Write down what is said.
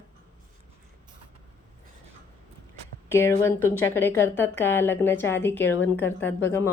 केळवण तुमच्याकडे करतात का? लग्नाच्या आधी केळवण करतात बघा.